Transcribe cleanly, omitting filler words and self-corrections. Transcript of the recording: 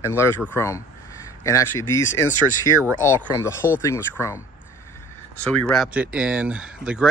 And letters were chrome. And actually these inserts here were all chrome. The whole thing was chrome. So we wrapped it in the gray.